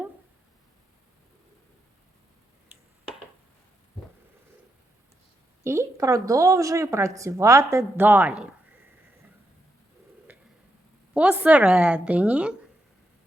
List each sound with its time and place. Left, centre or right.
5.6 s speech: centre
10.3 s a sound: centre
11.1 s a woman's voice: centre